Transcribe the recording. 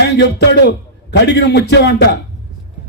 ఆయన చెప్తాడు, కడిగిన ముత్యమంట.